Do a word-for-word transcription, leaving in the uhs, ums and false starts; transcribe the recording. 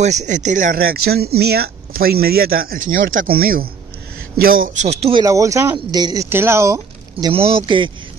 Pues este, la reacción mía fue inmediata, el Señor está conmigo. Yo sostuve la bolsa de este lado, de modo que